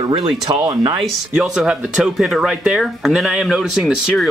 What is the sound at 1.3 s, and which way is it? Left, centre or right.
Speech, centre.